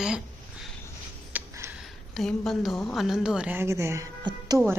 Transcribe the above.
Time ಬಂದು 11:30 ಆಗಿದೆ, 10:30.